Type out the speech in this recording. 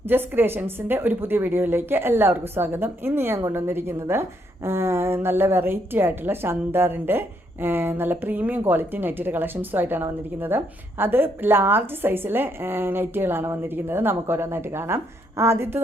ജസ് ക്രിയേഷൻസിന്റെ ഒരു പുതിയ വീഡിയോയിലേക്ക് എല്ലാവർക്കും സ്വാഗതം. ഇന്ന് ഞാൻ കൊണ്ടുവന്നിരിക്കുന്നത് നല്ല വെറൈറ്റി ആയിട്ടുള്ള ഷന്ദാറിന്റെ നല്ല പ്രീമിയം ക്വാളിറ്റി നൈറ്റിയുടെ കളക്ഷൻസുമായിട്ടാണ് വന്നിരിക്കുന്നത്. അത് ലാർജ് സൈസിലെ നൈറ്റികളാണ് വന്നിരിക്കുന്നത്. നമുക്ക് ഓരോന്നായിട്ട് കാണാം. ആദ്യത്തെ